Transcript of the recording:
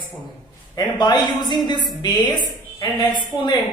And by using this base and exponent,